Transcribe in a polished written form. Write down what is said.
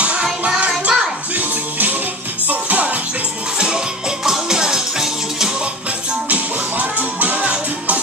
My. Music hits me so hard, makes me say, oh my Lord, thank you for blessing me with a rhyme to rhyme.